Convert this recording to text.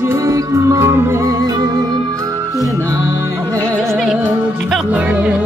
Moment when I held you close.